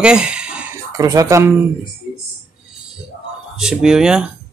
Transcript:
Oke, kerusakan CPU-nya.